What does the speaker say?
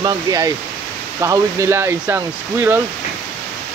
Monkey ay kahawig nila isang squirrel.